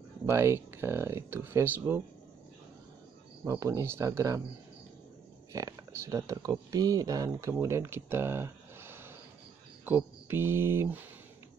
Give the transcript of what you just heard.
Baik itu Facebook maupun Instagram. Ya, sudah tercopy dan kemudian kita copy.